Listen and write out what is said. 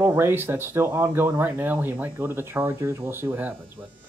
Race that's still ongoing right now. He might go to the Chargers. We'll see what happens. But